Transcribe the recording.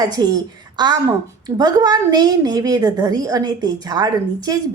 છે. આમ ભગવાનને નૈવેદ્ય ધરી અને તે ઝાડ નીચે જ.